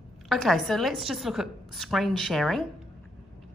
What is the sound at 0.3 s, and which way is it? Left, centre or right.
A woman's voice, centre.